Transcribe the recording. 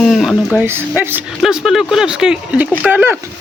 Ano guys? Eh, labs pala ko labs kay di ko kalak.